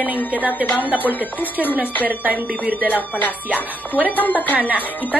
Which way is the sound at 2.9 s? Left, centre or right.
Left.